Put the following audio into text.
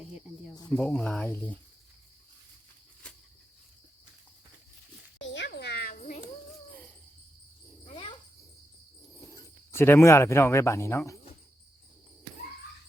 เฮ็ดอันเดียวกัน บ่งหลายอีหลี งามงามมาแล้ว สิได้เมื่อแล้วพี่น้องเอ้ยบัดนี้เนาะ